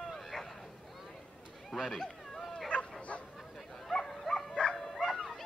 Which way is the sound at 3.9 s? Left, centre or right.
Centre.